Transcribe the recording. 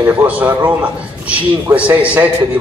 Ne fossero a Roma 5, 6, 7 di